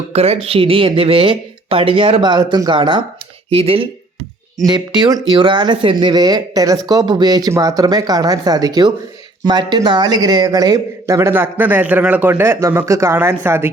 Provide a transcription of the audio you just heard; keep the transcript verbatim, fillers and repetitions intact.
ശുക്രൻ, ശനി എന്നിവയെ പടിഞ്ഞാറ് ഭാഗത്തും കാണാം. ഇതിൽ നെപ്റ്റ്യൂൺ, യുറാനസ് എന്നിവയെ ടെലസ്കോപ്പ് ഉപയോഗിച്ച് മാത്രമേ കാണാൻ സാധിക്കൂ. മറ്റു നാല് ഗ്രഹങ്ങളെയും നമ്മുടെ നഗ്ന നേത്രങ്ങൾ കൊണ്ട് നമുക്ക് കാണാൻ സാധിക്കും.